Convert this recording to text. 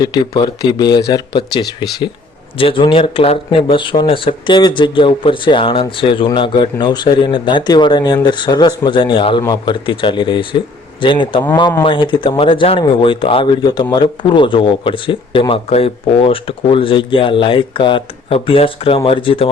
City ભરતી 2025 વિશે, જે જુનિયર ક્લાર્કની 227 જગ્યા ઉપર છે. આણંદ છે, જુનાગઢ, નવસારી અને દાંતીવાડાની અંદર સરસ મજાની હાલમાં ભરતી ચાલી રહી છે, જેની તમામ માહિતી તમારે જાણવી હોય તો આ વિડીયો તમારે પૂરો જોવો પડશે. જેમાં કઈ પોસ્ટ, કુલ જગ્યા, લાયકાત, અભ્યાસક્રમ, અરજી.